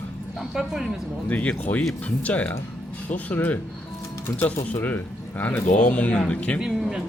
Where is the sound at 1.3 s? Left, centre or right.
Left.